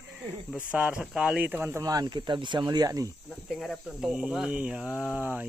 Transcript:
Besar sekali teman-teman, kita bisa melihat nih. Iya.